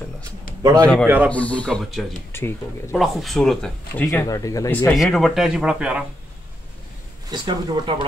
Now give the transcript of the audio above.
बड़ा ही प्यारा बुलबुल का बच्चा जी। ठीक हो गया। बड़ा खूबसूरत है, ठीक है। इसका ये दुपट्टा है जी, बड़ा प्यारा। इसका भी दुपट्टा बड़ा।